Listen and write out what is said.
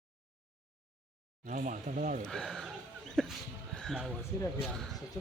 ನಾವು ಮಾತಾಡೋದು ನಾವು ಹಸಿರು ಅಭಿಯಾನ ಸ್ವಚ್ಛ.